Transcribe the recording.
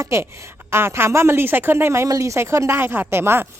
แกะถามว่ามันรีไซเคิลได้ไหมมันรีไซเคิลได้ค่ะ แต่ว่า